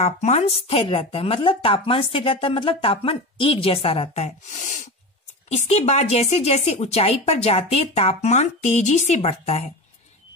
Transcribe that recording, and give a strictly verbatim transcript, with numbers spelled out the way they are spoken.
तापमान स्थिर रहता है, मतलब तापमान स्थिर रहता है मतलब तापमान एक जैसा रहता है। इसके बाद जैसे जैसे ऊंचाई पर जाते तापमान तेजी से बढ़ता है।